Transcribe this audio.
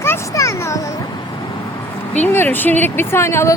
Kaç tane alalım? Bilmiyorum, şimdilik bir tane alalım.